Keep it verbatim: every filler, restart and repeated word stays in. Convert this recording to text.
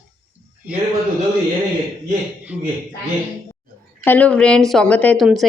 ये रे बा तू जाऊ दे, ये नाही घे, ये तू घे घे. हॅलो फ्रेंड, स्वागत आहे तुमचं.